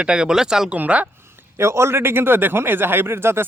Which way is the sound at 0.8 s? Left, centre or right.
Centre.